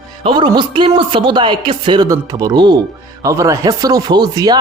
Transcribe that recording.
ಅವರು ಮುಸ್ಲಿಂ ಸಮುದಾಯಕ್ಕೆ ಸೇರಿದಂಥವರು. ಅವರ ಹೆಸರು ಫೌಜಿಯಾ.